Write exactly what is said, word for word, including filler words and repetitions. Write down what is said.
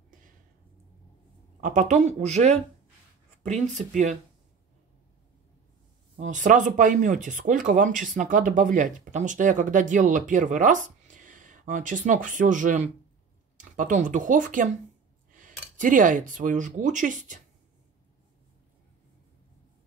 А потом уже, в принципе, сразу поймете, сколько вам чеснока добавлять. Потому что я, когда делала первый раз, чеснок все же потом в духовке теряет свою жгучесть.